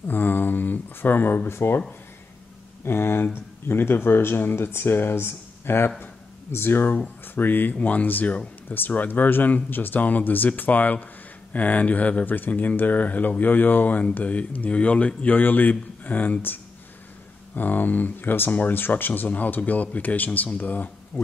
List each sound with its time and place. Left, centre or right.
0.1 s speech: left
2.8 s speech: left
17.6 s speech: left